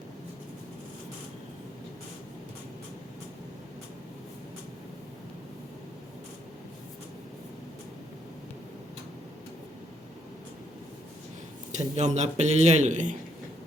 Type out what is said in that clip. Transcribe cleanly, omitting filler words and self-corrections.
ฉันยอมรับไปเรื่อย ๆ เลย